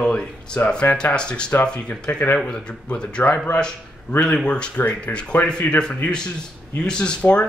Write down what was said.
It's fantastic stuff. You can pick it out with a dry brush. Really works great. There's quite a few different uses for it.